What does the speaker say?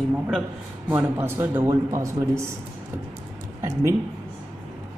Modem password. The old password is admin.